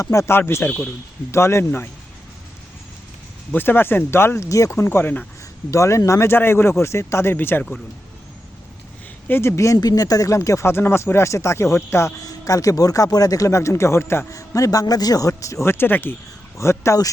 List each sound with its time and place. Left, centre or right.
0.0 s speech: left
0.3 s speech: left
3.5 s speech: left
4.4 s speech: left
5.7 s speech: left
9.2 s speech: left
9.8 s speech: left
12.2 s speech: left
14.3 s speech: left
15.6 s speech: left
16.6 s speech: left